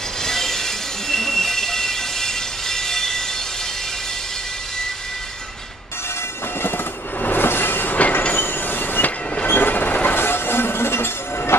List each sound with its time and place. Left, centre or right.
0.2 s train wheels squealing: centre
7.2 s train: left
7.4 s train: left
10.1 s train: left